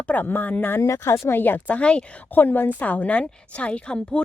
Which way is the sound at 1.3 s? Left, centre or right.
Left.